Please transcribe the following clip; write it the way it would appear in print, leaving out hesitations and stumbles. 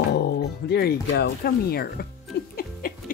Oh, there you go. Come here.